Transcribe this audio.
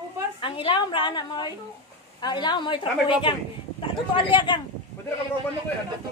Ang ilawom ra anak mo oy. Ang ilawom mo trapuhi kang. Tuto alya kang. Pwede ra ka kauban ko eh.